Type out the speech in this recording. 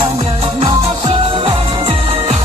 뭐가 신난지.